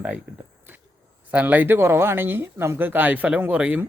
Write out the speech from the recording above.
ഉണ്ടായി കിട്ടും. സൺലൈറ്റ് കുറവാണെങ്കിൽ നമുക്ക് കായ്ഫലവും കുറയും.